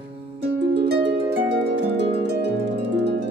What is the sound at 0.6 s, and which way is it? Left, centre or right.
Harp, right.